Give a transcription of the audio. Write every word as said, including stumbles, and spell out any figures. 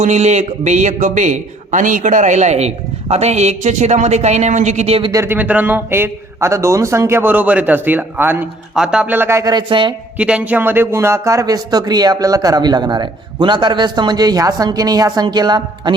गुणिले एक, बे एक बे आणि इकडं राहिला एक. आता एकच्या छेदामध्ये काही नाही म्हणजे किती आहे विद्यार्थी मित्रांनो? एक. आता दोन संख्या बरोबर येत असतील आणि आता आपल्याला काय करायचं आहे की त्यांच्यामध्ये गुणाकार व्यस्त क्रिया आपल्याला करावी लागणार आहे. गुणाकार व्यस्त म्हणजे ह्या संख्येने ह्या संख्येला आणि.